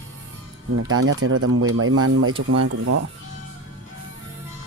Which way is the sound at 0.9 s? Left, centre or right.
Right.